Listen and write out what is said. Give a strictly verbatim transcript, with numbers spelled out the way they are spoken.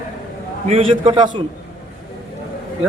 नियोजित कट असून.